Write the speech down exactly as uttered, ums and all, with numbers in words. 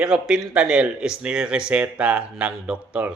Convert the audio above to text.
Pero fentanyl is nirereseta ng doktor.